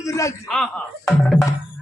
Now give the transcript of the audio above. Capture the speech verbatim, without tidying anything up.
பிறகு. ஆஹா.